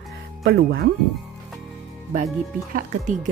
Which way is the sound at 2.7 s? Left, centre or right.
Right.